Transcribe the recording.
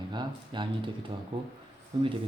양이 되기도 하고 음이 되기도.